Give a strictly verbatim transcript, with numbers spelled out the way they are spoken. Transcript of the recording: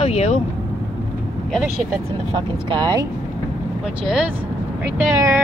You the other shit that's in the fucking sky, which is right there.